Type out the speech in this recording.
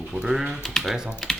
요거를 복사해서.